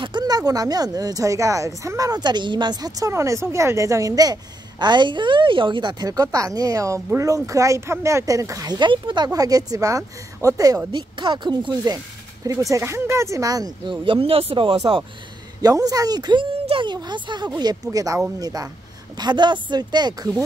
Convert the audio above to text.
다 끝나고 나면 저희가 3만원짜리 24,000원에 소개할 예정인데, 아이고 여기다 될 것도 아니에요. 물론 그 아이 판매할 때는 그 아이가 이쁘다고 하겠지만 어때요? 니카 금군생. 그리고 제가 한 가지만 염려스러워서 영상이 굉장히 화사하고 예쁘게 나옵니다. 받았을 때.